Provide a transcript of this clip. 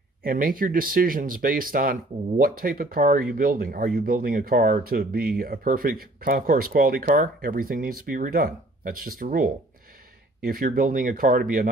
And make your decisions based on what type of car are you building. Are you building a car to be a perfect concours quality car? Everything needs to be redone. That's just a rule. If you're building a car to be a